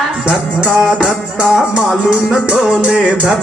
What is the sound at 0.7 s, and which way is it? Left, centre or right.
Music, centre.